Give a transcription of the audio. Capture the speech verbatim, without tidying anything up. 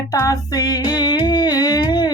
ตาสี